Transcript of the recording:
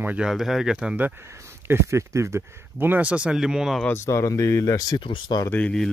Gəldi. Həqiqətən də effektivdir. Bunu əsasən limon ağaclarında eləyirlər, sitruslarda eləyirlər.